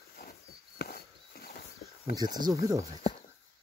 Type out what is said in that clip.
Und jetzt ist er wieder weg.